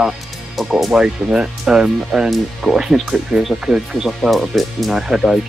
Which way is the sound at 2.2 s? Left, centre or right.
Centre.